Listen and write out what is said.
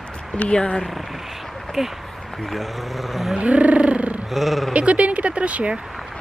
Liar. Oke. Ikutin kita terus ya.